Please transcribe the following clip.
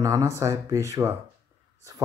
Nana Sahib Peshwa.